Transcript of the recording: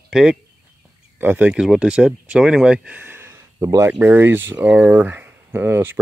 Pick, I think is what they said. So anyway, the blackberries are